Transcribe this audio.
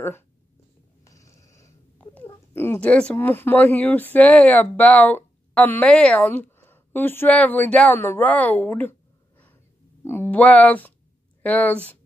This is what you say about a man who's traveling down the road with his